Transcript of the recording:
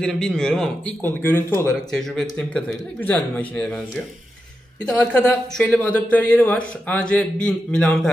Bilmiyorum ama ilk görüntü olarak tecrübe ettiğim kadarıyla güzel bir makineye benziyor. Bir de arkada şöyle bir adaptör yeri var. AC 1000 mAh.